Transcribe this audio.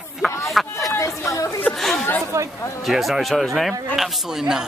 Do you guys know each other's name? Absolutely not.